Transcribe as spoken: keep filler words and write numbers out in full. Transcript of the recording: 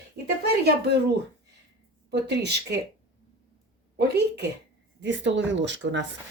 І тепер я беру потрішки олійки, дві столові ложки у нас.